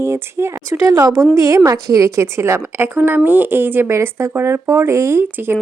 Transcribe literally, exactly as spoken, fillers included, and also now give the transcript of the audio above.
নিয়েছি, কিছুটা লবণ দিয়ে মাখিয়ে রেখেছিলাম। এখন আমি এই যে বেরেস্তা করার পর এই চিকেন।